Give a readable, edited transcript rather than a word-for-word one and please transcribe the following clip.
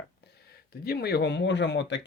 Тоді ми його можемо.